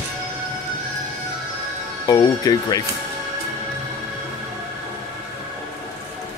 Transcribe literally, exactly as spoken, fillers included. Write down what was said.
Oh, good grief.